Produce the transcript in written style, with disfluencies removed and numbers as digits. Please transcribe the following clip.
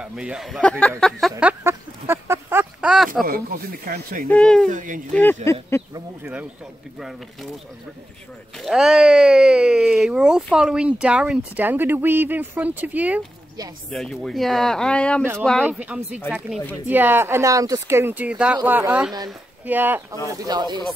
At me yet, or that video she sent. At work, I was in the canteen, there's like 30 engineers there, and I walked in, they all got a big round of applause. I've ripped to shreds. Hey, we're all following Darren today. I'm going to weave in front of you. Yes. Yeah, you're weaving. Yeah, I am as well. I'm zigzagging in front of you. Yeah, and I'm just going to do that like that. Yeah. I'm going to be like this.